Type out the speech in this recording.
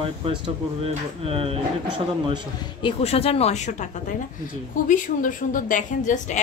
White প্রাইসটা পড়বে 21,900। 21,900 টাকা, তাই না? খুবই সুন্দর সুন্দর দেখেন, জাস্ট।